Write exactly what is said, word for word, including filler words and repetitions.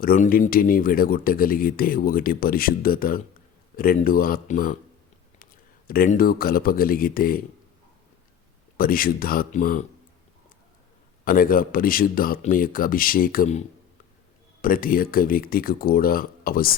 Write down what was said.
రెండింటినీ విడగొట్టగలిగితే ఒకటి పరిశుద్ధత, రెండు ఆత్మ. రెండు కలపగలిగితే పరిశుద్ధాత్మ. అనగా పరిశుద్ధాత్మ యొక్క అభిషేకం ప్రతి ఒక్క వ్యక్తికి కూడా అవసరం.